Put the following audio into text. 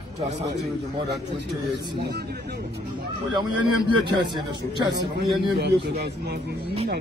To Asante Region more than 20 years. Mo yɛ mo yɛ nneɛma bi kyɛnse no so, kyɛnse no mo yɛ nneɛma bi so.